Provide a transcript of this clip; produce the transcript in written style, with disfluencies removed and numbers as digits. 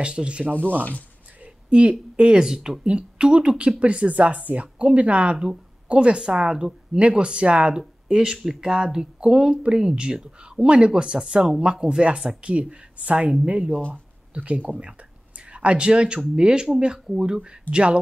De final do ano. E êxito em tudo que precisar ser combinado, conversado, negociado, explicado e compreendido. Uma negociação, uma conversa aqui, sai melhor do que encomenda. Adiante, o mesmo Mercúrio dialoga.